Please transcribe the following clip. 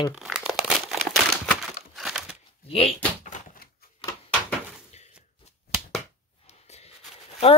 Yeet! All